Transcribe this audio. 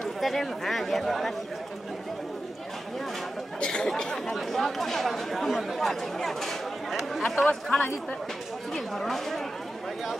तो बस खाना नहीं।